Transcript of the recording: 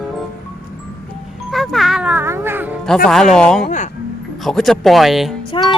ถ้าฟ้าร้องน่ะ ถ้าฟ้าร้อง อะ เขาก็จะปล่อย ใช่